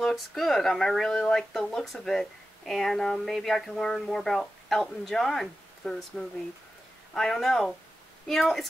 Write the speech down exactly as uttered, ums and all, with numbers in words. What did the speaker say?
Looks good. Um, I really like the looks of it, and um, maybe I can learn more about Elton John through this movie. I don't know. You know, it's